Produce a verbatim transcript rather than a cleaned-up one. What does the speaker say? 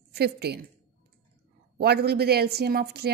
fifteen. What will be the L C M of three?